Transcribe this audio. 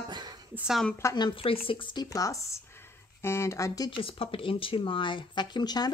Some Platinum 360 Plus, and I did just pop it into my vacuum chamber.